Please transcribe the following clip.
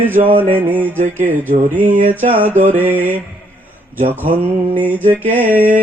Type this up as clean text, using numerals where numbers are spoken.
জনে নিজেকে জড়িয়ে চাদরে, যখন নিজেকে।